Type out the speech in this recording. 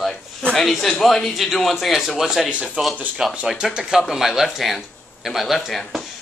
And he says, well, I need you to do one thing. I said, what's that? He said, fill up this cup. So I took the cup in my left hand.